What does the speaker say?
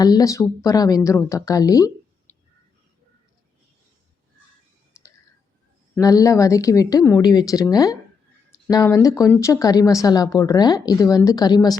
நல்லா சூப்பராக வெந்துடும் தக்காளி. நல்லா வதக்கி விட்டு மூடி வச்சுருங்க. நான் வந்து கொஞ்சம் கறி மசாலா போடுறேன். இது வந்து கறி மசாலா.